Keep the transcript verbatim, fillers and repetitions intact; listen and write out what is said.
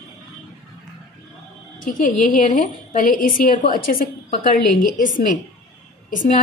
ठीक है, ये हेयर है, पहले इस हेयर को अच्छे से पकड़ लेंगे, इसमें इसमें।